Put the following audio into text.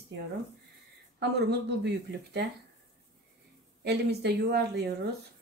İstiyorum. Hamurumuz bu büyüklükte. Elimizde yuvarlıyoruz.